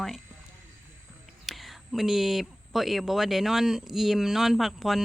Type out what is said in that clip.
มื้อนี้พ่อเอกบอกว่าได้นอนอิ่มนอนพักผ่อน